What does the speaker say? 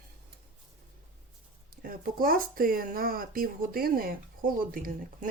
Покласти на півгодини в холодильник.